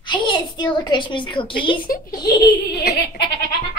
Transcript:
I didn't steal the Christmas cookies.